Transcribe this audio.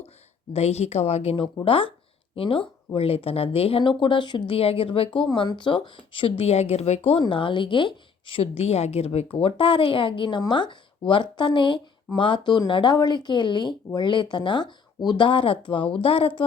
ದೈಹಿಕವಾಗಿಯೂ ಕೂಡ ಏನು ಒಳ್ಳೆತನ. ದೇಹನೂ ಕೂಡ ಶುದ್ಧಿಯಾಗಿರಬೇಕು, ಮನಸ್ಸು ಶುದ್ಧಿಯಾಗಿರಬೇಕು, ನಾಲಿಗೆ ಶುದ್ಧಿಯಾಗಿರಬೇಕು. ಒಟ್ಟಾರೆಯಾಗಿ ನಮ್ಮ ವರ್ತನೆ, ಮಾತು, ನಡವಳಿಕೆಯಲ್ಲಿ ಒಳ್ಳೆತನ, ಉದಾರತ್ವ. ಉದಾರತ್ವ.